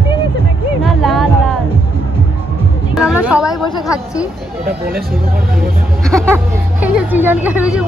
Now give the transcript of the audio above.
না, লাল লাল। আমরা সবাই বসে খাচ্ছি। ওটা বলে শুরু কর পুরোটা। এই যে সৃজনকে আমি।